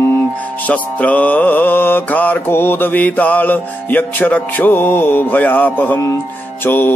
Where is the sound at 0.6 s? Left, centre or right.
Centre.